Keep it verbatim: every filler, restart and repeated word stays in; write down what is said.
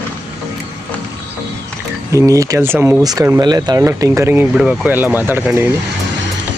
ಇನ್ನು ಈ ಕೆಲಸ ಮುಗಿಸ್ಕೊಂಡ್ಮೇಲೆ ತಗೊಂಡೋಗಿ ಟಿಂಕರಿಂಗಿಗೆ ಬಿಡಬೇಕು. ಎಲ್ಲ ಮಾತಾಡ್ಕೊಂಡಿದ್ದೀನಿ.